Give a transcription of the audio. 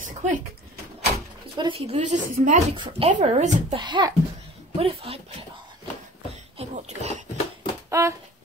Quick. Because what if he loses his magic forever? Or is it the hat? What if I put it on? I won't do that.